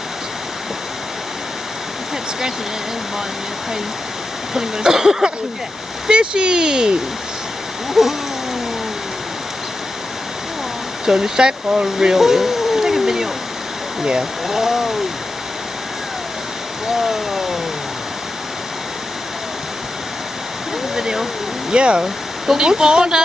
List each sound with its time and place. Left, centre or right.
4.6 s speech: right
8.0 s speech: centre
11.1 s speech: right
14.5 s speech: centre
16.8 s stream: centre
20.9 s a sound: centre
21.7 s speech: right